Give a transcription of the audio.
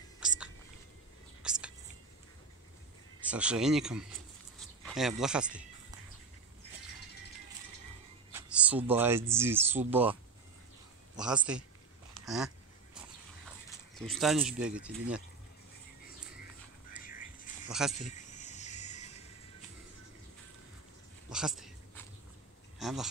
Кск. Кск. С ошейником. Блохастый. Сюда иди, сюда. Блохастый. А? Ты устанешь бегать или нет? Блохастый. Блохастый. А, блохастый.